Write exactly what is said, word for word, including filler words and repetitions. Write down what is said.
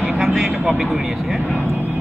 এখান থেকে একটা কপি করে নিয়ে আসি। হ্যাঁ।